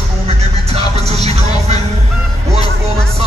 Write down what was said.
Room and give me top until she coughing. Waterfall.